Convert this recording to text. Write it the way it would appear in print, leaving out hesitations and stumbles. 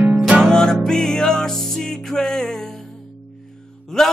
I wanna be your secret.